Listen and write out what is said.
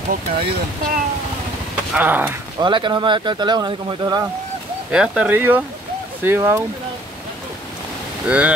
Ah, ojalá que no se me vaya a caer el teléfono así como ahorita lado. Este río sí va un...